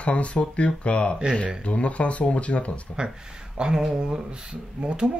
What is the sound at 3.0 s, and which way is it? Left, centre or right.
Speech, right.